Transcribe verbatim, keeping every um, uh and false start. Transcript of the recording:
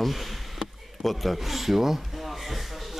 Вот так все.